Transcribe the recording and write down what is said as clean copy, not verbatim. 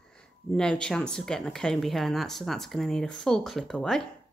No chance of getting a comb behind that, so that's going to need a full clip away.